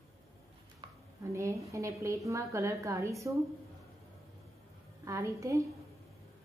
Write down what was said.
અને એને પ્લેટમાં કલર કાઢીશું આ રીતે.